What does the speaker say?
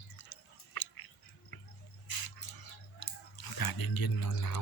อากาศเย็นๆ หนาวๆ